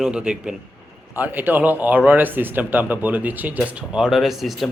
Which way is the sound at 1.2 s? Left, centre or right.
Right.